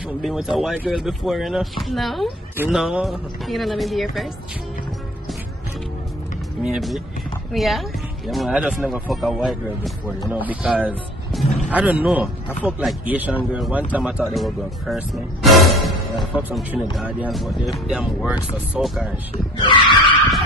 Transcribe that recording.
Been with a white girl before, you know? No? No. You gonna let me be your first? Maybe. Yeah? Yeah, man, I just never fuck a white girl before, you know, because I don't know. I fuck like Asian girl. One time I thought they were gonna curse me. I fuck some Trinidadians, but they damn worse for soca and shit. But